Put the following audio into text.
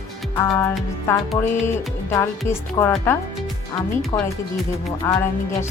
আর তারপরে ডাল পেস্ট করাটা আমি কড়াইতে দিয়ে দেবো। আর আমি গ্যাস।